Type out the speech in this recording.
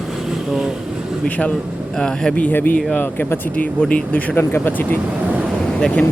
তো বিশাল heavy heavy capacity body, 200 ton capacity. দেখেন।